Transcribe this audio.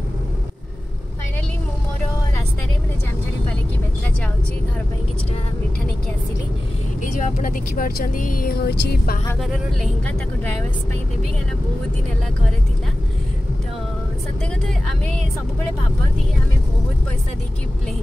Finally ମୁଁ ମୋର ରାସ୍ତାରେ, ମାନେ ଜାମଝାଡ଼ି ପାରିକି ବେତ୍ରା ଯାଉଛି। ଘର ପାଇଁ କିଛିଟା ମିଠା ନେଇକି ଆସିଲି। ଏଇ ଯେଉଁ ଆପଣ ଦେଖିପାରୁଛନ୍ତି, ଇଏ ହେଉଛି ବାହାଘରର ଲେହେଙ୍ଗା। ତାକୁ ଡ୍ରାଇଭର୍ସ ପାଇଁ ଦେବି, କାହିଁକିନା ବହୁତ ଦିନ ହେଲା ଘରେ ଥିଲା। ତ ସତ୍ୟ କଥା, ଆମେ ସବୁବେଳେ ଭାବନ୍ତି ଆମେ ବହୁତ ପଇସା ଦେଇକି ଲେହେଙ୍ଗା।